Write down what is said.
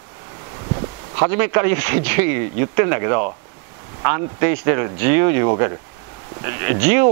初めから優先順位言ってんだけど、安定してる、自由に動ける。自由。